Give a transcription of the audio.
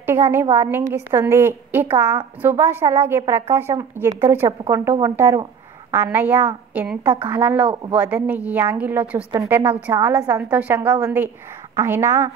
గట్టిగానే వార్నింగ్ ఇస్తుంది. ఇక సుభాష్ అలాగే ప్రకాశం ఇద్దరు చెప్పుకుంటూ ఉంటారు, అన్నయ్య ఇంత కాలంలో వదిన్ని ఈ యాంగిల్లో చూస్తుంటే నాకు చాలా సంతోషంగా ఉంది. అయినా.